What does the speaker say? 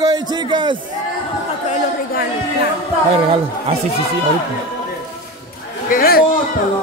Y chicas. Los regalos. Ay, regalos. Ah, sí, ahorita. ¿Qué?